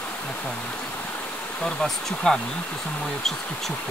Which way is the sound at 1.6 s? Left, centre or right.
Centre.